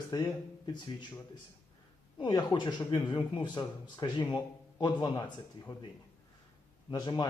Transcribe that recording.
Перестає підсвічуватися. Ну, я хочу, щоб він ввімкнувся, скажімо, о 12 годині. Нажимаю.